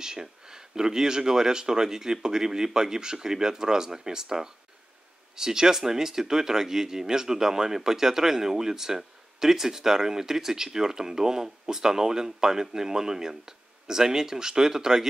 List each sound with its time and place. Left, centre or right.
0.0 s speech: right